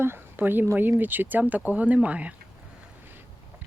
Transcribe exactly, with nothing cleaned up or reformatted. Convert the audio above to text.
По моїм відчуттям, такого немає.